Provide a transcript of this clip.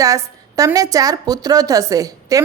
દાસ, તમને ચાર પુત્રો થશે.